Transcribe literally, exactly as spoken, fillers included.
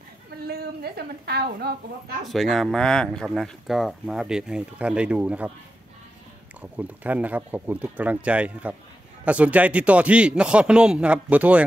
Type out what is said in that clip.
มันลืมเนี่ยแต่มันเท่าเนาะก็บอกเก้า สวยงามมากนะครับนะก็มาอัปเดตให้ทุกท่านได้ดูนะครับ ขอบคุณทุกท่านนะครับ ขอบคุณทุกกำลังใจนะครับ ถ้าสนใจติดต่อที่นครพนมนะครับเบอร์โทร